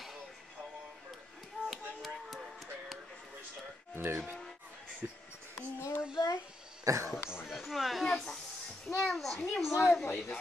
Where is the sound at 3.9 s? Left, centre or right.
Right.